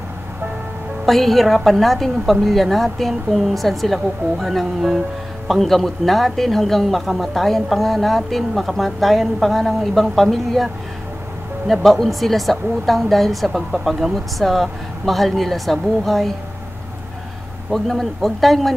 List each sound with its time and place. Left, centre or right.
1.0 s speech: centre
17.6 s speech: centre